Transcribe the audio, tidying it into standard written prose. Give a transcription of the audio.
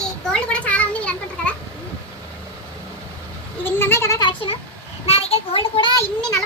Gold కూడా చాలా ఉంది మీరు అనుకుంటారు కదా, ఇవి ఇన్ని ఉన్నాయి కదా కలెక్షన్. నా దగ్గర గోల్డ్ కూడా ఇన్ని.